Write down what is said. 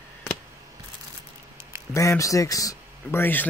BAM sticks, bracelet.